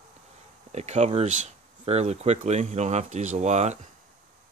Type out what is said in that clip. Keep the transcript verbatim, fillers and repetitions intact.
It covers fairly quickly. You don't have to use a lot.